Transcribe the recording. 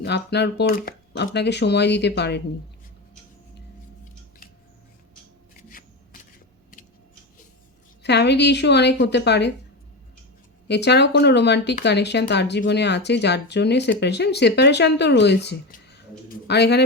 আপনার উপর আপনাকে সময় দিতে পারেননি। ফ্যামিলি ইস্যু অনেক হতে পারে। এছাড়াও কোনো রোমান্টিক কানেকশান তার জীবনে আছে যার জন্যে সেপারেশন তো রয়েছে। আর এখানে।